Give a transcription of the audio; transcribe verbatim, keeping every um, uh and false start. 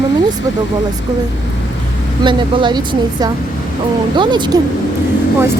Мені сподобалось, коли в мене була річниця у донечки. Ось.